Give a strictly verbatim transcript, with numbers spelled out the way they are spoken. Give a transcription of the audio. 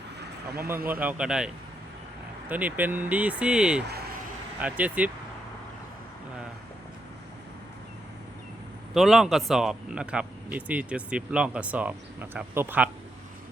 เอามาเมืองรถเอาก็ได้ อ่าตัวนี้เป็น DC อ่าเจ็ดสิบ อ่า ตัวร่องกระสอบนะครับ DC เจ็ดสิบร่องกระสอบนะครับ ตัวพัด